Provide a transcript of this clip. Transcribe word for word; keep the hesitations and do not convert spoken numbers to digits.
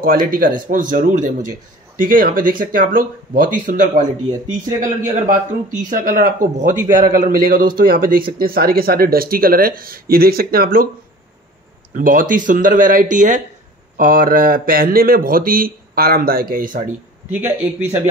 Quality का response जरूर दें मुझे, ठीक है। यहाँ पे देख सकते हैं आप लोग, बहुत ही सुंदर क्वालिटी है। तीसरे कलर की अगर बात करूं, तीसरा कलर आपको बहुत ही प्यारा कलर मिलेगा दोस्तों। यहाँ पे देख सकते हैं सारे के सारे डस्टी कलर है, ये देख सकते हैं आप लोग, बहुत ही सुंदर वैरायटी है और पहनने में बहुत ही आरामदायक है ये साड़ी, ठीक है। एक पीस अभी।